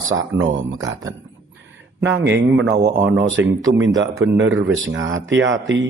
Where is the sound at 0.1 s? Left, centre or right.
Right.